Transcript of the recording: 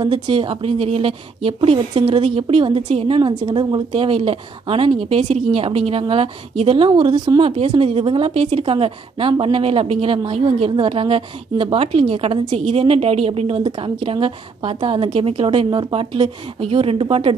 வந்துச்சு அப்படின்னு தெரியல. எப்படி வச்சுங்கிறது, எப்படி வந்துச்சு, என்னென்னு வந்துச்சுங்கிறது உங்களுக்கு தேவையில்லை. ஆனால் நீங்கள் பேசியிருக்கீங்க அப்படிங்கிறாங்களா. இதெல்லாம் ஒரு இது சும்மா பேசுனது, இது இவங்களாம் பேசியிருக்காங்க, நான் பண்ணவே இல்லை அப்படிங்கிற மயு அங்கேருந்து வர்றாங்க. இந்த பாட்டில் இங்கே கடந்துச்சு, இது என்ன டேடி அப்படின்னு வந்து காமிக்கிறாங்க. பார்த்தா அந்த கெமிக்கலோட இன்னொரு பாட்டில், ஐயோ 2 பாட்டில்.